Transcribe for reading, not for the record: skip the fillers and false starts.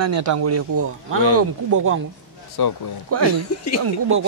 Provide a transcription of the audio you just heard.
Nani atangulie kuoa? Maana wewe mkubwa kwangu. Sio kweli. Kweli, wewe mkubwa.